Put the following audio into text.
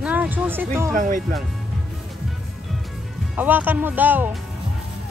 Na, choose ito. Wait lang, wait lang. Hawakan mo daw.